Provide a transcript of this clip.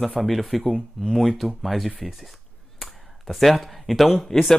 Na família ficam muito mais difíceis. Tá certo? Então, esse era